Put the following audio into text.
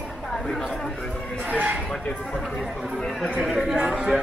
Prima appunto le domestiche, ma che fatto.